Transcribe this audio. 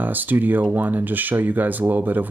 Studio One and just show you guys a little bit of